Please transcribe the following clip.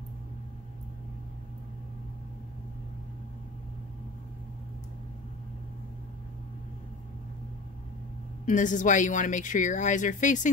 And this is why you want to make sure your eyes are facing